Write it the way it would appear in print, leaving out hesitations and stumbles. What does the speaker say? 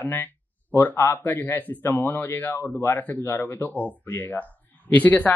है और आपका जो है सिस्टम ऑन हो जाएगा और दोबारा से गुजारोगे तो ऑफ हो जाएगा। इसी के साथ।